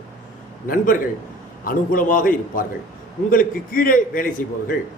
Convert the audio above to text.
நண்பர்கள் அனுகூலமாக இருப்பார்கள். உங்களுக்கு கீழே வேலை செய்பவர்கள்.